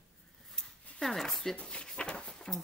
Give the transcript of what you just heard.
Par la suite, on